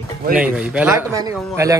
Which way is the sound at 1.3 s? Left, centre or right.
Centre.